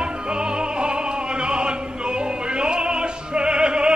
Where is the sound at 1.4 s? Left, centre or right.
Right.